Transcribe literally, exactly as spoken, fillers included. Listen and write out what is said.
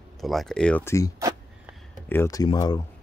For like a L T, L T model.